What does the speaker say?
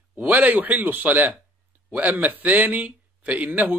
ولا يحل الصلاة، وأما الثاني فإنه.